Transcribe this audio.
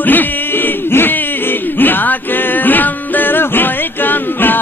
কাকেরান্দের হয় কান্ডারি।